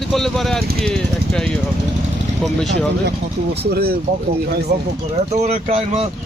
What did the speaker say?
করলে পরে আর কি একটা ইয়ে হবে, কম বেশি হবে। কত বছরে এত বড় একটা আইড় মাছ।